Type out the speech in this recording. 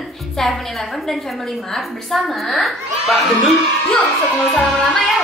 7-Eleven dan Family Mart bersama Pak Gendut. Yuk, nggak usah lama-lama ya.